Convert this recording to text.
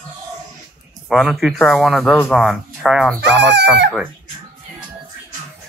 Why don't you try one of those on? Try on Donald Trump's face.